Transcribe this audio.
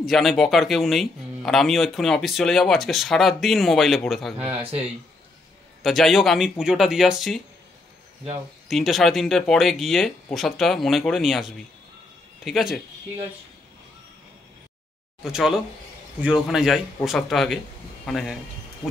জানে বকার কেউ নেই। আর আমিও এক্ষুনি অফিস চলে যাবো, আজকে সারা দিন মোবাইলে পড়ে থাকবো। হ্যাঁ সেই। তা যাই হোক, আমি পুজোটা দিয়ে আসছি। যাও। 3টে 3:30-র পরে গিয়ে প্রসাদটা মনে করে নিয়ে আসবি, ঠিক আছে? ঠিক আছে। তো চলো পুজোর ওখানে যাই, প্রসাদটা আগে মানে।